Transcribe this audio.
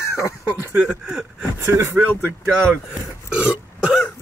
Het is veel te koud.